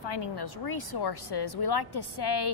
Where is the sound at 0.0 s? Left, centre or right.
Left.